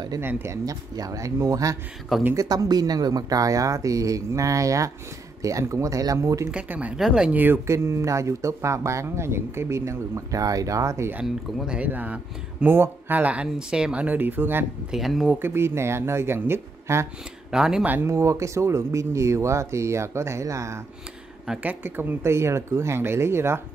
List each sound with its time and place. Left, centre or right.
0.2 s speech: right
0.7 s speech: right
6.7 s speech: centre
7.0 s speech: centre
7.2 s speech: right
11.2 s speech: centre
14.9 s speech: centre
15.3 s speech: right
17.5 s speech: centre
17.8 s speech: right
21.6 s speech: right